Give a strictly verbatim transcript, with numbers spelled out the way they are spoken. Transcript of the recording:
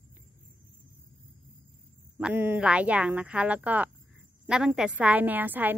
มันหลายอย่างนะคะ แล้วก็ นับตั้งแต่ทรายแมวทราย